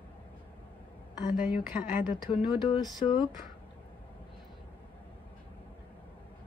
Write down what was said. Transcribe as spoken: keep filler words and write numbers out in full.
And then you can add to noodle soup.